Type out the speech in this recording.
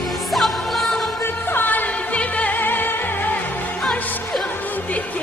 Saplandı kalbime aşkın.